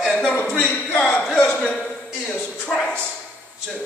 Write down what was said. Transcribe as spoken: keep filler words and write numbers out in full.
And number three, God's judgment is Christ's judgment.